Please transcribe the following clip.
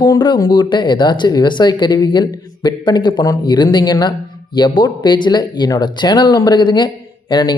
போன்று உங்கள்கிட்ட ஏதாச்சும் விவசாய கருவிகள் விற்பனைக்கு பண்ணணும்னு இருந்தீங்கன்னா எபோட் பேஜில் என்னோடய சேனல் நம்பர் இருக்குதுங்க. ஏன்னா நீங்கள்.